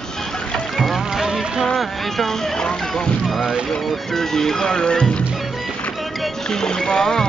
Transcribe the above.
他一开张，刚刚才有十几个人，七八。